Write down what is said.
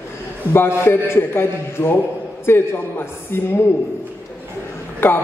Ba feptjwe ka dijo tse tswang masimong.